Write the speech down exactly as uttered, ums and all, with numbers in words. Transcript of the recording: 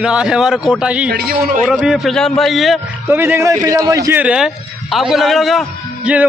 है हमारे कोटा की। और अभी ये फैजान भाई है, तो अभी देख रहे हैं फैजान भाई ये रहे, आपको लग रहा होगा ये।